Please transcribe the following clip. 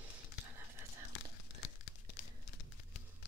I love that sound.